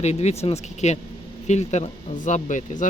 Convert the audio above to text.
Дивіться, наскільки фільтр забитий. Зараз